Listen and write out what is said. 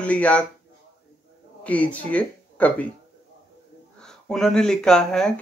लिया कीजिए कभी। उन्होंने लिखा है।